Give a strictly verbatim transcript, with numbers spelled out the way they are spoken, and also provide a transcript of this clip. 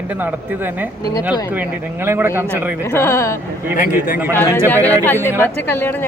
നടത്തിയത് തന്നെ നിങ്ങൾക്ക് വേണ്ടി, നിങ്ങളെയും കൂടെ കൺസിഡർ ചെയ്തിട്ടാണ് ഈ നമ്മുടെ മറ്റേ പരിപാടിക്ക് നിങ്ങൾ മറ്റേ കല്യാണം.